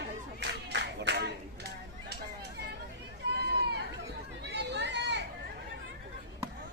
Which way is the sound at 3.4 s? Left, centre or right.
Right.